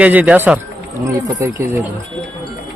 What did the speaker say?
KG ಇದೆಯಾ sir? 25 KG ಐತ್ರಿ.